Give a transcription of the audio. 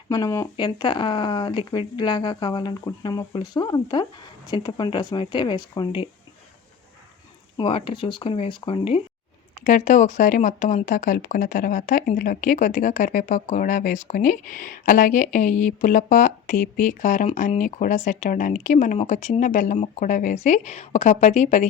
మనము ఎంత లిక్విడ్ లాగా కావాలనుకుంటున్నామో పులుసు అంత చింతపండు రసం అయితే వేసుకోండి. వాటర్ చూసుకొని వేసుకోండి. గరిటతో ఒకసారి మొత్తం అంతా కలుపుకున్న తర్వాత ఇందులోకి కొద్దిగా కరివేపాకు కూడా వేసుకుని, అలాగే ఈ పులప, తీపి, కారం అన్నీ కూడా సెట్ అవ్వడానికి మనం ఒక చిన్న బెల్లం ముక్క కూడా వేసి ఒక 10-15.